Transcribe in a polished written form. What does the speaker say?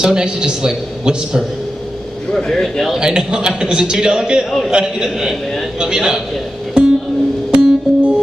So nice to just like whisper. You are very delicate. I know. Is it too delicate? No, it's beautiful, man. Let me know. Delicate. Love it.